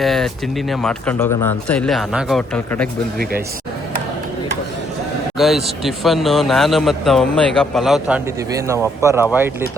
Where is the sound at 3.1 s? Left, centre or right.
Right.